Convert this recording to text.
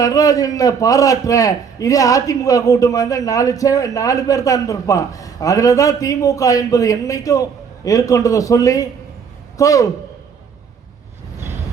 நடராஜன் பாராட்டுறேன். இதே அதிமுக கூட்டமாக இருந்தால் 4 பேர் தான் இருந்திருப்பான். அதில் தான் திமுக என்பது என்னைக்கும் இருக்குன்றதை சொல்லி கோ.